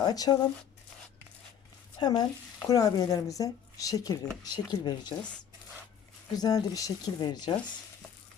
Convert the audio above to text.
Açalım. Hemen kurabiyelerimize şekil vereceğiz. Güzel de bir şekil vereceğiz.